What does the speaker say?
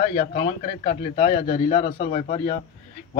या कॉमन करेत काट लेता है या जहरीला रसल वाइपर या।